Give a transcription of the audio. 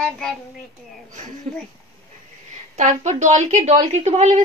তারপর ডলকে একটু ভালোবেসে।